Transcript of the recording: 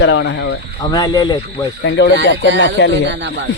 કરાવવાના છે હવે. અમે આ લે લે તું બસ. કારણ કે ઓલો કેપ્ટન નાખ્યા લે.